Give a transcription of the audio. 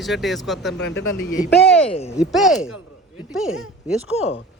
Shirt వేసుకొస్తాను అంటే నన్ను ఇప్పే ఇప్పే ఇప్పే వేసుకో.